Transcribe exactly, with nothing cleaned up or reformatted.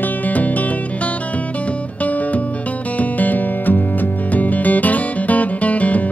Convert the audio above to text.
(no speech)